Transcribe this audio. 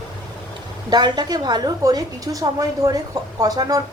ডালটাকে ভালো করে কিছু সময় ধরে কষানোর।